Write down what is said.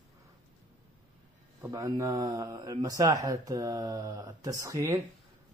طبعا مساحة التسخين.